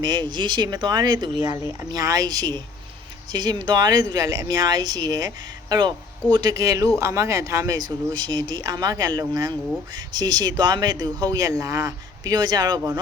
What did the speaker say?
မဲ့ရေရှည်မသွားတဲ့သူတွေကလည်းအများကြီးရှိတယ်။ရေရှည်မသွားတဲ့သူတွေကလည်းအများကြီးရှိတယ်။အဲ့တော့ကိုတကယ်လို့အာမခံထားမယ်ဆိုလို့ရှိရင်ဒီအာမခံလုပ်ငန်းကိုရေရှည်သွားမဲ့သူဟုတ်ရဲ့လား၊ပြီးတော့ကြတော့ပေါ့နော်။